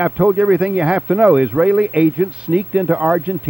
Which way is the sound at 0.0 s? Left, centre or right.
Right.